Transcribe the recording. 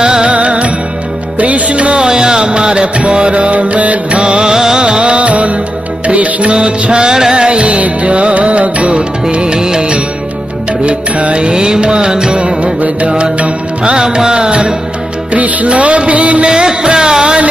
কৃষ্ণ আমার পরম ধন, কৃষ্ণ ছাড়াই জগতে বৃথাই মানব জনম আমার। কৃষ্ণ বিনে প্রাণ।